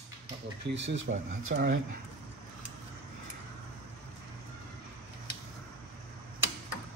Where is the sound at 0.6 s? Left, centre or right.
Right.